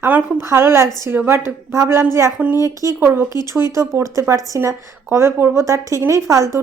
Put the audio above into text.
আমার খুব ভালো লাগছিল, বাট ভাবলাম যে এখন নিয়ে কী করব, কিছুই তো পড়তে পারছি না, কবে পড়বো তার ঠিক নেই, ফালতু।